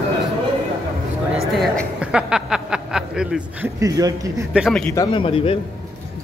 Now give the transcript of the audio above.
Con este. Feliz. Y yo aquí. Déjame quitarme, Maribel.